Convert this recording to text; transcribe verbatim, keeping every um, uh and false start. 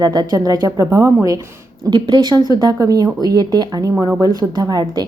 जातात. चंद्राच्या प्रभावामुळे डिप्रेशनसुद्धा कमी येते आणि मनोबलसुद्धा वाढते.